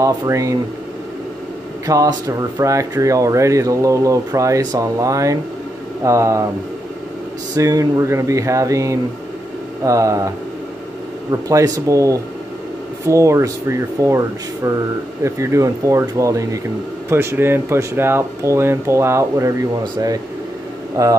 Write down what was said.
Offering cost of refractory already at a low, low price online. Soon we're going to be having replaceable floors for your forge. For if you're doing forge welding, you can push it in, push it out, pull in, pull out, whatever you want to say.